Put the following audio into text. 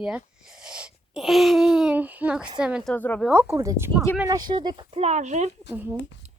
No chcemy to zrobić. O kurde, ćma. Idziemy na środek plaży.